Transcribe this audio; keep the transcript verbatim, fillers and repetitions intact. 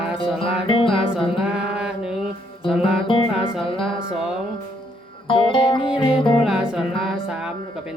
ซอลลาโดลาซอลลาหนึ่งซอลลาโดลาซอลลาสอง โดเรมีเรโดลาซอลลาสามแล้วก็เป็น